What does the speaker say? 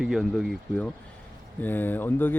언덕이 있고요. 예, 언덕에.